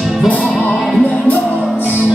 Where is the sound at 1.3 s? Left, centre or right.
Left.